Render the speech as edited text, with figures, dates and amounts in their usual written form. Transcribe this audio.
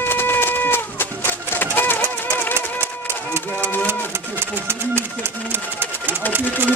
Takže Mlýn vítěz v posledním úseku a opět to.